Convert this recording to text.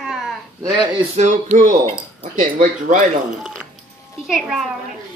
That is so cool. I can't wait to ride on it. You can't ride on it.